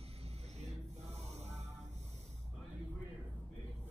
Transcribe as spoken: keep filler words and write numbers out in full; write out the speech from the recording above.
Against all odds, honey, we're big.